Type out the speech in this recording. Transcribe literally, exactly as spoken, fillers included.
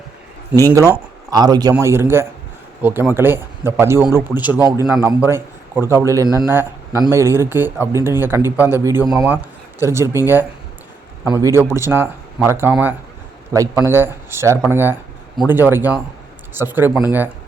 நீங்களும் ஆரோக்கியமாக இருங்க. ஓகே மக்களே, இந்த பதிவு உங்களுக்கு பிடிச்சிருக்கும் அப்படின்னு நான் நம்புகிறேன். கொடுக்காப்புளியில் என்னென்ன நன்மைகள் இருக்குது அப்படின்ட்டு நீங்கள் கண்டிப்பாக அந்த வீடியோ மூலமாக தெரிஞ்சிருப்பீங்க. நம்ம வீடியோ பிடிச்சினா மறக்காமல் லைக் பண்ணுங்கள், ஷேர் பண்ணுங்கள், முடிஞ்ச வரைக்கும் சப்ஸ்கிரைப் பண்ணுங்கள்.